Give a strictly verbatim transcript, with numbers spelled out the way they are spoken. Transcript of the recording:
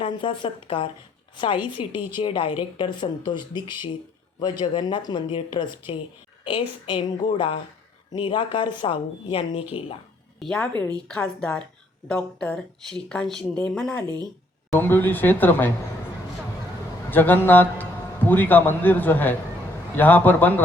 त्यांचा सत्कार साई सिटीचे डायरेक्टर संतोष दीक्षित व जगन्नाथ मंदिर ट्रस्टचे एस एम गोडा, निराकार साहू यांनी केला. यावेळी खासदार डॉक्टर श्रीकांत शिंदे म्हणाले, डोंबिवली क्षेत्र में जगन्नाथ पुरी का मंदिर जो है, यहाँ पर बन.